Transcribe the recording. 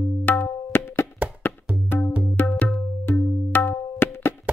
(no speech)